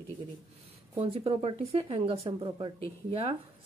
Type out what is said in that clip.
Degree. कौन सी property से? Angle sum property या।